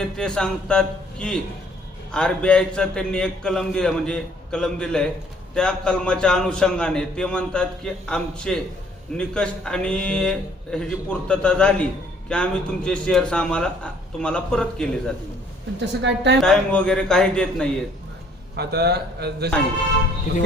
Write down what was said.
ते सांगतात की RBIचा त्यांनी एक कलम दिला, म्हणजे कलम दिलंय, त्या कलमाच्या अनुषंगाने ते म्हणतात की आमचे निकष आणि ह्याची पूर्तता झाली की आम्ही तुमचे शेअर्स आम्हाला तुम्हाला परत केले जातील. पण तसं काय टाइम टाइम वगैरे काही देत नाहीयेत. आता जसे नाही. किती?